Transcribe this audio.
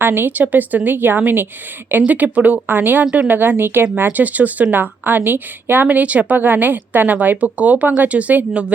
అని చెప్పేస్తుంది యామిని. ఎందుకిప్పుడు అని అంటుండగా నీకే మ్యాచెస్ చూస్తున్నా అని యామిని చెప్పగానే తన వైపు కోపంగా చూసి.